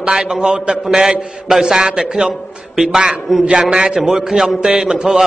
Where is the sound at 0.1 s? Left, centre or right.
Centre.